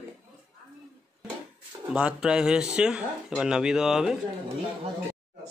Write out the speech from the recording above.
ভাত প্রায় হয়ে এসছে, এবার নামিয়ে দেওয়া হবে।